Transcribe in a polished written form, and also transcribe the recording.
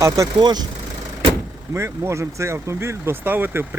А також ми можемо цей автомобіль доставити.